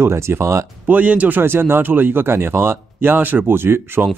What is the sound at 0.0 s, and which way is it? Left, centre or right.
Speech, right.